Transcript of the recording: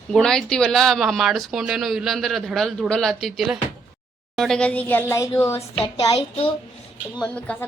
ಗುಣ ಐತಿವೆಲ್ಲ ಮಾಡಿಸ್ಕೊಂಡೇನೋ, ಇಲ್ಲಾಂದ್ರೆ ಧಡಲ್ ಧುಡಲ್ ಆತಿತ್ತಿಲ್ಲ. ನೋಡಿ, ಈಗೆಲ್ಲ ಇದು ಸೆಟ್ ಆಯಿತು. ಈಗ ಮಮ್ಮಿ ಕಸ.